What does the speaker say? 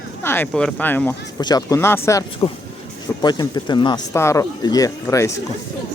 А і повертаємо спочатку на Сербську, щоб потім піти на Староєврейську.